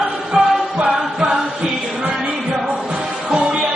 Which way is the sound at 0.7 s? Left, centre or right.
Right.